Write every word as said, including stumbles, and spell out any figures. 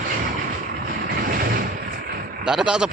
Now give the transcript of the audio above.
दादा, त्याचा.